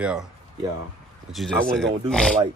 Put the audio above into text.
Yeah. Yeah. What you just said. I wasn't gonna do no like.